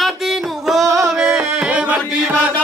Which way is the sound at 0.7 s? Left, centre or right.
Centre.